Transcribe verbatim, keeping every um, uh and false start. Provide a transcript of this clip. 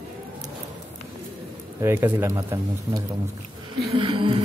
Pero ahí casi la matan, no se lo mosca.